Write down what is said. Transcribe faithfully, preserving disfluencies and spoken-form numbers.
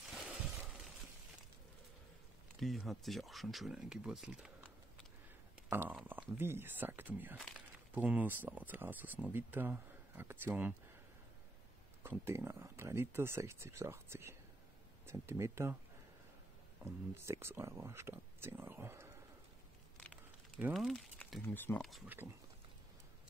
Die hat sich auch schon schön eingewurzelt. Aber wie, sagt du mir? Prunus laurocerasus Novita, Aktion, Container drei Liter, sechzig bis achtzig Zentimeter und sechs Euro statt zehn Euro. Ja, den müssen wir auswurschteln.